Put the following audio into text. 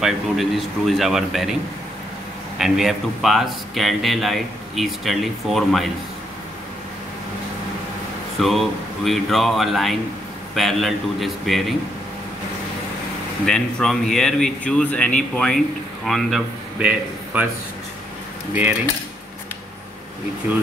52 degrees true is our bearing, and we have to pass Calday Light easterly 4 miles. So we draw a line parallel to this bearing. Then from here we choose any point on the first bearing. We choose